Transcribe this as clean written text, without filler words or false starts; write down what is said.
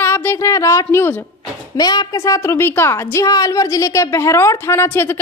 आप देख रहे हैं राठ न्यूज, मैं आपके साथ रुबिका। जी हां, अलवर जिले के बहरोड थाना क्षेत्र के